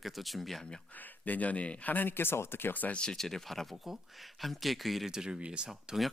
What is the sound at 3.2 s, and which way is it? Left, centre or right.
Speech, centre.